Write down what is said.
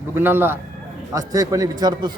रुग्णाला आस्थेपणे विचारपूस.